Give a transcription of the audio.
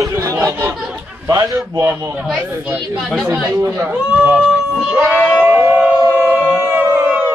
По-любому. Спасибо. Спасибо. Давайте.